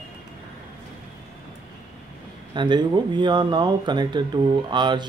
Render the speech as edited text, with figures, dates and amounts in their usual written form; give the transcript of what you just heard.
And there you go, we are now connected to RJ.